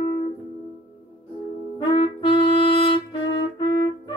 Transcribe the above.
(no speech)